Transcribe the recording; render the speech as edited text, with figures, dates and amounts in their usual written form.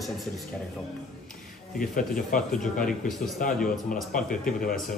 Senza rischiare troppo. Che effetto ti ha fatto giocare in questo stadio? Insomma, la SPAL per te poteva essere